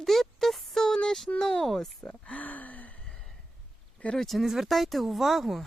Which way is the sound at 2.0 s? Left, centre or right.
Left.